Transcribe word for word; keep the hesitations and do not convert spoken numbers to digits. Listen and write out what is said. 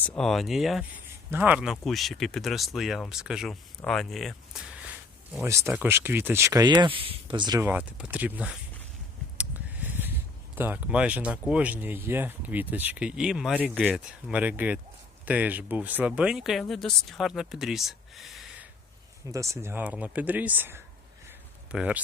Анія. Гарно кущики підросли, я вам скажу, Анії. Ось також квіточка є, позривати потрібно. Так, майже на кожній є квіточки. І Марігет. Марігет теж був слабенький, але досить гарно підріс. Досить гарно підріс. Перс.